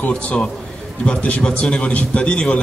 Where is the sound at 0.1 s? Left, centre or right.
Centre.